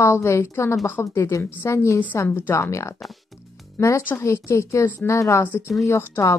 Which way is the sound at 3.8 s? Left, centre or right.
Left.